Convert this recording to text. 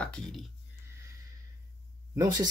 Aquiri. Não se